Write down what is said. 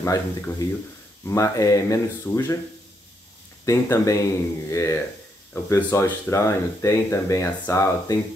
Mais bonita que o Rio, menos suja. Tem também o pessoal estranho, tem também assalto, tem.